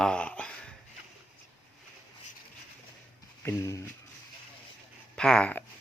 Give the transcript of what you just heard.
เป็น ผ้า